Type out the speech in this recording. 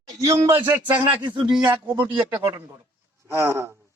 Young বয়সের চ্যাংড়া কিছু নিয়ে কমিটি একটা গঠন করো। হ্যাঁ হ্যাঁ।